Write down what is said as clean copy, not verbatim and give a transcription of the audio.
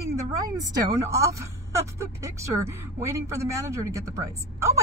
The rhinestone off of the picture, waiting for the manager to get the price. Oh my.